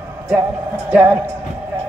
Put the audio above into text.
Dad, Dad.